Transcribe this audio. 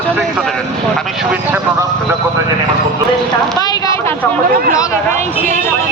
আমি শুভেচ্ছা, প্রণাম, কৃতজ্ঞতা জানিয়ে আমার। বাই গাইস, আজকের মতো ব্লগ এখানেই শেষ।